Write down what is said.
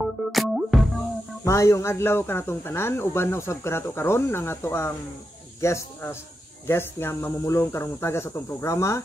Maayong adlaw kanatong tanan, uban na usab kanato karon ang ato ang guest nga mamumulong karong taga sa atong programa.